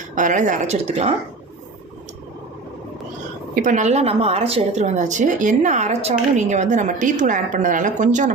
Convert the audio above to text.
அதனால் இதை அரைச்சி எடுத்துக்கலாம். இப்போ நல்லா நம்ம அரைச்சி எடுத்துகிட்டு வந்தாச்சு. என்ன அரைச்சாலும் நீங்கள் வந்து நம்ம டீ தூள் ஆட் பண்ணதுனால கொஞ்சம்.